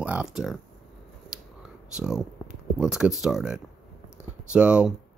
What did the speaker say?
After. So let's get started. So.